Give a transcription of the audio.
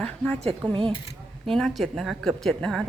หน้า7ก็มี นี่หน้า7นะคะ เกือบ7นะคะ